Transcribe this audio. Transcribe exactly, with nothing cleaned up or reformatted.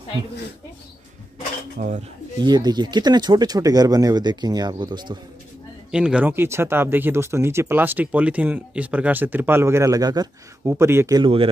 और ये देखिए कितने छोटे छोटे घर बने हुए देखेंगे आपको दोस्तों। इन घरों की छत आप देखिए दोस्तों, नीचे प्लास्टिक पॉलीथीन इस प्रकार से तिरपाल वगैरह लगाकर ऊपर ये केलू वगैरह।